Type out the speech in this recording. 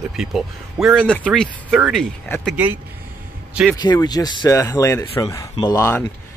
People. We're in the 330 at the gate. JFK, we just landed from Milan.